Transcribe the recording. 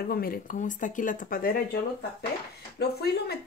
Miren cómo está aquí la tapadera. Yo lo tapé, lo fui y lo metí.